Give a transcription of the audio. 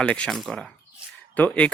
Collection করা। তো এই।